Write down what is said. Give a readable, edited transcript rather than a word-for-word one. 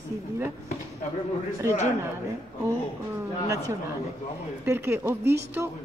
Possibile, regionale o nazionale, perché ho visto.